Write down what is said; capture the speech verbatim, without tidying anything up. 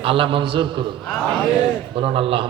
আল্লাহ মঞ্জুর করুন, বলুন আল্লাহ।